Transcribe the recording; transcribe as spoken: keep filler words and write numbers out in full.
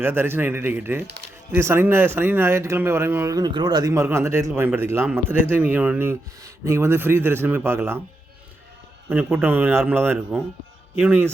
தரிசனம் entry ticket. இது சனி ஞாயிறு சனி ஞாயிற்றுக்கிழமை வரவங்களுக்கு கொஞ்சம் க்ரௌட் அதிகமாக இருக்கும். அந்த டயத்தில் பயன்படுத்திக்கலாம். மற்ற டயத்தில் நீங்கள் நீங்கள் வந்து ஃப்ரீ தரிசனமே பார்க்கலாம். கொஞ்சம் கூட்டம் நார்மலாக தான் இருக்கும். ஈவினிங்.